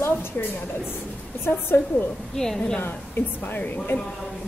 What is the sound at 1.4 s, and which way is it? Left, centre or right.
Speech, left.